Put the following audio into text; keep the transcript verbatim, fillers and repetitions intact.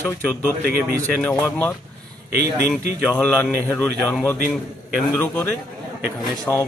চোদ্দো থেকে বিশে নভেম্বর এই দিনটি জওহরলাল নেহেরুর জন্মদিন কেন্দ্র করে এখানে।